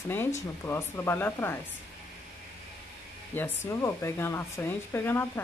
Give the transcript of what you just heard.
Frente, no próximo trabalho atrás. E assim eu vou pegando a frente, pegando atrás.